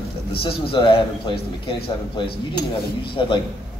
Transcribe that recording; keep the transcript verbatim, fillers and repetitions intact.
The systems that I have in place, the mechanics I have in place, you didn't even have it. You just had like